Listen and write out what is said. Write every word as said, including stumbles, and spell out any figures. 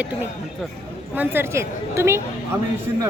तुम्ही मंचरचे आहेत. तुम्ही? आम्ही सिन्नर.